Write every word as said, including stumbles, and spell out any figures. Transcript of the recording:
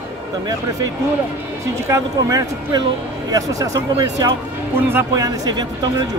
Também a Prefeitura, Sindicato do Comércio pelo, e a Associação Comercial por nos apoiar nesse evento tão grandioso.